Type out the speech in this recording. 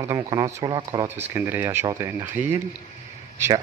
النهارده من قناة سوق العقارات في اسكندرية، شاطئ النخيل، شقة.